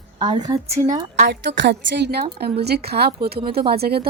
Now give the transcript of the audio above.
আর খাচ্ছি না, আর তো খাচ্ছেই না। আমি বলছি খা, প্রথমে তো ভাজা খেতে।